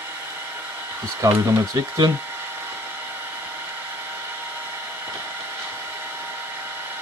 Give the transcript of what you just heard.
Das Kabel kann man jetzt wegtun.